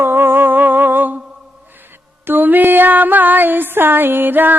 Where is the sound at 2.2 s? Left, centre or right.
Right.